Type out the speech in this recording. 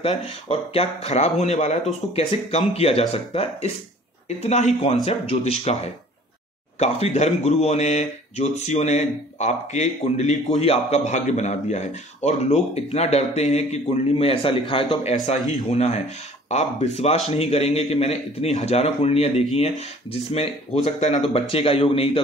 है और क्या खराब होने वाला है तो उसको कैसे कम किया जा सकता है। इतना ही कॉन्सेप्ट ज्योतिष का है। काफी धर्म गुरुओं ने, ज्योतिषियों ने आपके कुंडली को ही आपका भाग्य बना दिया है और लोग इतना डरते हैं कि कुंडली में ऐसा लिखा है तो अब ऐसा ही होना है। आप विश्वास नहीं करेंगे कि मैंने इतनी हजारों कुंडलियां देखी हैं जिसमें हो सकता है ना तो बच्चे का योग नहीं था।